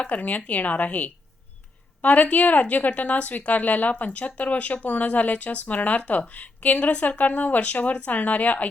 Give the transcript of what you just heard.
करण्यात येणार आहे. भारतीय राज्यघटना स्वीकारल्याला 75 वर्ष पूर्ण झाल्याच्या स्मरणार्थ केंद्र सरकारनं वर्षभर चालणाऱ्या.